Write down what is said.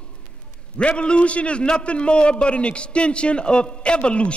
Revolution is nothing more but an extension of evolution.